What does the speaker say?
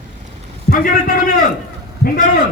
판결에 따르면 공단은